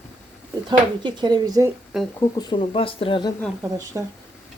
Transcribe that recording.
Tabii ki kerevizin kokusunu bastıralım arkadaşlar.